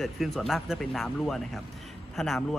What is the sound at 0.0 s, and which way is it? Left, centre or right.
A man's voice, centre.